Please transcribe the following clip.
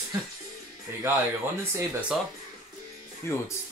Egal, gewonnen ist eh besser. Gut.